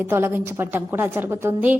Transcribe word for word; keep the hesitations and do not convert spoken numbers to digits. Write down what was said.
తొలగించబడటం కూడా జరుగుతుంది.